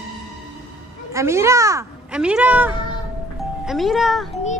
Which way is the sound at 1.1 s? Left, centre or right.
Centre.